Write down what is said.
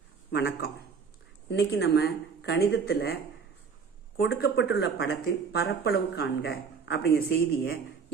வணக்கம். இன்னைக்கு நம்ம கணிதத்தில் கொடுக்கப்பட்டுள்ள படத்தின் பரப்பளவு காண்க அப்படிங்கிற செய்தியை.